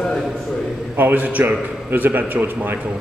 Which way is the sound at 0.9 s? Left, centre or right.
Right.